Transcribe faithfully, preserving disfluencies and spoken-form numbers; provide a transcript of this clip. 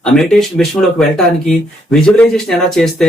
ఆ మెడిటేషన్ విషయంలోకి వెళ్ళటానికి విజువలైజేషన్ ఎలా చేస్తే.